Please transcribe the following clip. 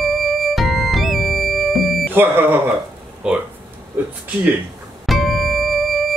はいはいはいはい。はい。月へ行く。